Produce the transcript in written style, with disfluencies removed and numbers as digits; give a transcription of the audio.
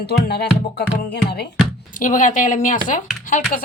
तोडणार आहे, असं बुक्का करून घेणार आहे. हे बघा, आता याला मी असं हलकंसं.